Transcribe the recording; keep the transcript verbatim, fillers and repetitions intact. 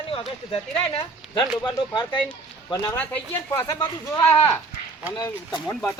August જતી રહે ને, ઝંડો બંડો ફરકાઈને નવરા થઈ ગયા ને પાછા બધું જોવા. હા. અને તમને.